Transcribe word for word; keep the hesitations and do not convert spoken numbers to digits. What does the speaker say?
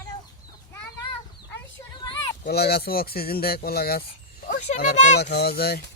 কলা গাছও অক্সিজেন দেয়, কলা গাছ আবার কলা খাওয়া যায়।